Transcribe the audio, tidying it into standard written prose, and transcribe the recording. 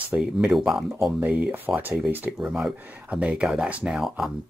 The middle button on the Fire TV Stick remote, and there you go, that's now undone.